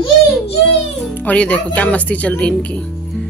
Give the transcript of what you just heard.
और ये देखो क्या मस्ती चल रही है इनकी।